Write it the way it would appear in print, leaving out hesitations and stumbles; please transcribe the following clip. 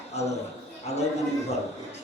আলয়, আলয় মানে ঘর।